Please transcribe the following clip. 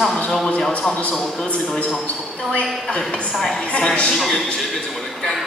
唱的时候，我只要唱这首，我歌词都会唱错。都会。对，sorry。情人节变成我的尴。